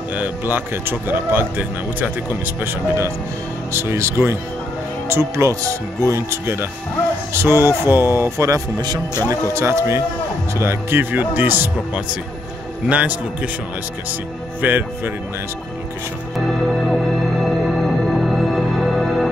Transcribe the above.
Black truck that I parked there. Now, what I take come inspection with that. So it's going. Two plots going together. So for further information, can you contact me so that I give you this property. Nice location, as you can see. Very, very nice location.